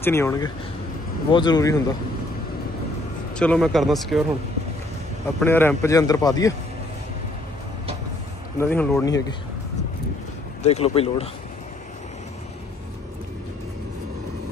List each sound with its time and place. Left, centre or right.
0.0 s a man's voice: centre
3.3 s speech: centre
5.4 s a man's voice: centre
8.5 s a man's voice: centre
10.6 s speech: left